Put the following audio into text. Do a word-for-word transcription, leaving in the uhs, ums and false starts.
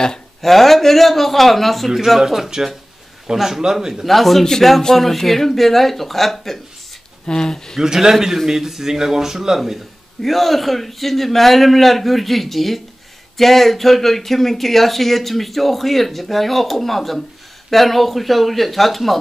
He, böyle bak ha, nasıl ki ben Gürcüler Türkçe konuşurlar mıydı? Nasıl ki ben konuşuyorum böyleydik hepimiz. He. Gürcüler bilir miydi? Sizinle konuşurlar mıydı? Yok, şimdi müəllimler Gürcüydü. De, çocuk kimin ki yaşı yetmişti okuyordu. Ben okumadım. Ben okusa hoca çatmadım.